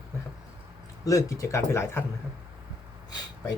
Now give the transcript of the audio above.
นะครับ เลิกกิจการไปหลายท่านนะครับ ไป